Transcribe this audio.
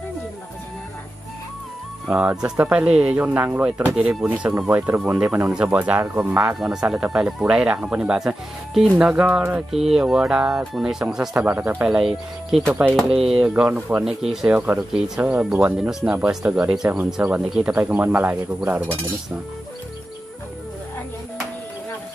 दिनुभएको छैन। जस्तो तपाईँले यो नाङ्लो यत्रो धेरै बुनिसक्नुभयो, यत्रो बुन्दै पनि हुनुहुन्छ, बजारको माग अनुसारले तपाईँले पुऱ्याइराख्नु पनि भएको छ। केही नगर, केही वडा, कुनै सङ्घ संस्थाबाट तपाईँलाई केही तपाईँले गर्नुपर्ने केही सहयोगहरू केही छ भनिदिनुहोस् न। अब यस्तो गरे चाहिँ हुन्छ भन्ने केही तपाईँको मनमा लागेको कुराहरू भनिदिनुहोस् न। अलिअलि।